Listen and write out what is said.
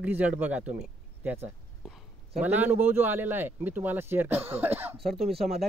Result बघा तुम्ही त्याचा. मला अनुभव जो आलेला आहे मी तुम्हाला शेअर करतो. सर, तुम्ही समाधान.